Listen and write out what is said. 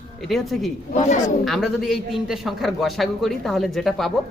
এটাই হচ্ছে কি? আমরা যদি এই তিনটে সংখ্যার গসাগু করি তাহলে যেটা পাবো।